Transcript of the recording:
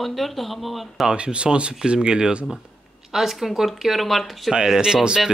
14 daha mı var? Tamam, şimdi son sürprizim geliyor o zaman. Aşkım, korkuyorum artık Hayır, son sürprizlerinden.